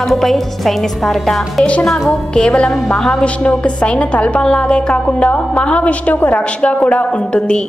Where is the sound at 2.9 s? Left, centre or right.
Centre.